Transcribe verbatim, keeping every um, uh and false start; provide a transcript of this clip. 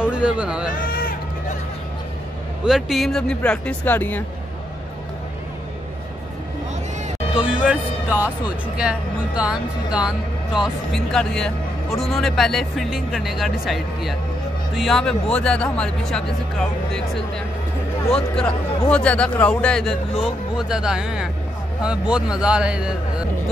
इधर बना हुआ है, उधर टीम्स अपनी प्रैक्टिस कर रही हैं। तो व्यूअर्स, टॉस हो चुका है, मुल्तान सुल्तान टॉस विन कर गया है और उन्होंने पहले फील्डिंग करने का डिसाइड किया है। तो यहाँ पे बहुत ज़्यादा हमारे पीछे आप जैसे क्राउड देख सकते हैं, बहुत बहुत ज़्यादा क्राउड है इधर, लोग बहुत ज़्यादा आए हुए हैं, हमें बहुत मज़ा आ रहा है इधर।